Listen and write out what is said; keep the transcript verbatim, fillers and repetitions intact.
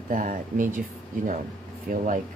that made you, you know, feel like.